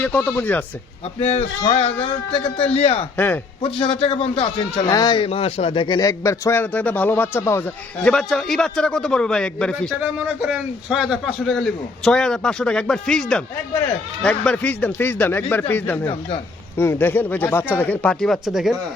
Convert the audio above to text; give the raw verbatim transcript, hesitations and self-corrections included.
কত পুঁজি আছে? আপনার ছয় হাজার টাকাতে লিয়া হ্যাঁ পঁচিশ হাজার টাকা পর্যন্ত আছে ইনশাল্লাহ। হ্যাঁ মাশাআল্লাহ, দেখেন একবার ছয় হাজার টাকাতে ভালো বাচ্চা পাওয়া যায়। যে বাচ্চা, এই বাচ্চাটা কত পড়বে ভাই একবারে ফিস? বাচ্চাটা মনে করেন ছয় হাজার পাঁচশো টাকা নিব। ছয় হাজার পাঁচশো টাকা একবার ফিস দাম। একবারে একবার ফিস দাম, ফিস দাম, একবার ফিস দাম। হ্যাঁ হুম, দেখেন ভাই যে বাচ্চা দেখেন, পাটি বাচ্চা দেখেন।